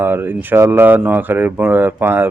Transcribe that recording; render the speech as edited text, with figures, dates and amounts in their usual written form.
আর ইনশাআল্লাহ নোয়াখালীর।